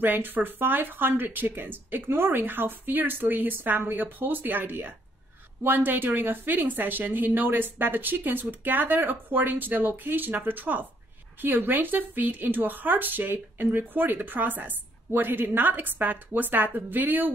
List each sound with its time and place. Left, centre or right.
0.0 s speech: right